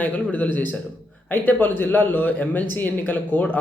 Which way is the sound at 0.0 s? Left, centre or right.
Left.